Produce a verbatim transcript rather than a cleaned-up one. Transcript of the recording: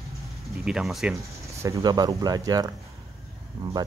Di bidang mesin. Saya juga baru belajar membaca.